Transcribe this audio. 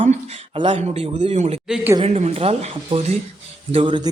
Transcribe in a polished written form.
அல்லாஹினுடைய உதவி உங்களுக்கு கிடைக்க வேண்டும் என்றால் அப்போது இந்த ஒரு.